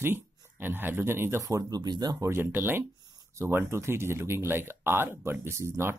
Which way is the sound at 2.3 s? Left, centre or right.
Right.